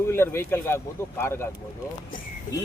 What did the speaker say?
Wheeler ವೆಹಿಕಲ್ಗಾಗ್ಬೋದು, ಕಾರ್ಗಾಗ್ಬೋದು.